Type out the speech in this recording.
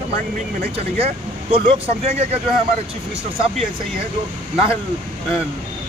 Minding में नहीं चलेंगे तो लोग समझेंगे कि जो है हमारे चीफ मिनिस्टर साहब भी ऐसे ही है जो नाअहल।